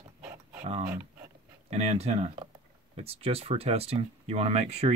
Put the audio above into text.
an antenna. It's just for testing. You want to make sure